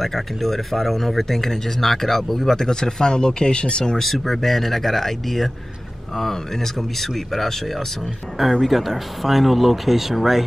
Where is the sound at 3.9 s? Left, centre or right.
Centre.